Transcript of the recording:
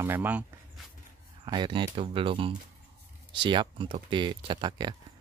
Memang airnya itu belum siap untuk dicetak ya.